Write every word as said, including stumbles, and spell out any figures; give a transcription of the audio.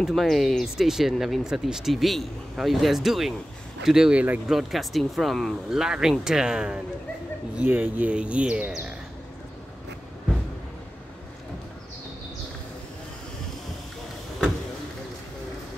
To my station, Naveen Satish T V. How you guys doing? Today we're like broadcasting from Lavington. Yeah, yeah, yeah.